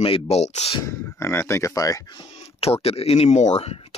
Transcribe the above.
Made bolts, and I think if I torqued it any more